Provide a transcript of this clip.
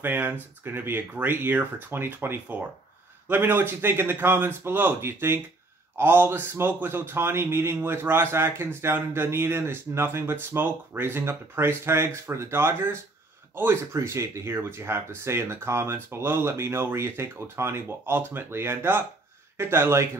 Fans, it's going to be a great year for 2024. Let me know what you think in the comments below. Do you think all the smoke with Ohtani meeting with Ross Atkins down in Dunedin is nothing but smoke, raising up the price tags for the Dodgers? Always appreciate to hear what you have to say in the comments below. Let me know where you think Ohtani will ultimately end up. Hit that like and